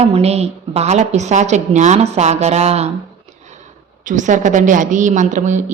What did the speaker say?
మునే బాల పిశాచ జ్ఞాన సాగర. చూశారు కదండి, అది ఈ మంత్రము.